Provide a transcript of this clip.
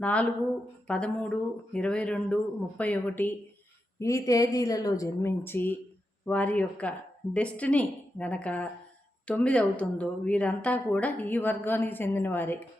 4, 13, 22, 31 ఈ తేదీలలో జన్మించి వారి యొక్క డెస్టినీ గనక 9 అవుతుందో వీరంతా కూడా ఈ వర్గానికి చెందినవారే.